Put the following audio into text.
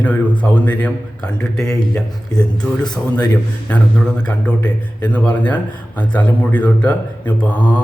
ഒരു സൗന്ദര്യം കണ്ടിട്ടേ ഇല്ല, ഇതെന്തോ ഒരു സൗന്ദര്യം, ഞാൻ ഒന്നുകൂടെ ഒന്ന് കണ്ടോട്ടെ എന്ന് പറഞ്ഞ് തലമുടി തൊട്ട്.